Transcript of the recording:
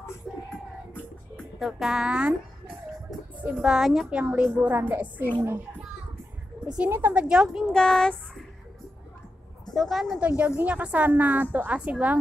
Tuh kan, masih banyak yang liburan di sini. Di sini tempat jogging guys. Tuh kan untuk joggingnya ke sana tuh asik banget.